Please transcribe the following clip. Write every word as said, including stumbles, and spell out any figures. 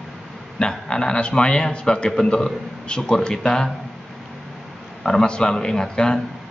Nah, anak-anak semuanya, sebagai bentuk syukur kita, Pak Rahmat selalu ingatkan.